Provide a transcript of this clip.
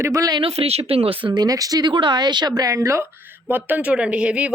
999 free shipping వస్తుంది. Next ఇది కూడా ఆయేషా బ్రాండ్లో మొత్తం చూడండి, హెవీ.